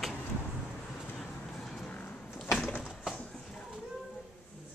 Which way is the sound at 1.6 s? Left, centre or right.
Centre.